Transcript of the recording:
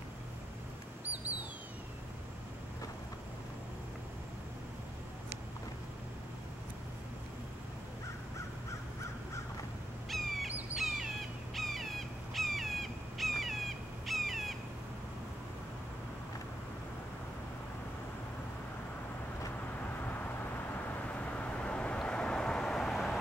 (no speech)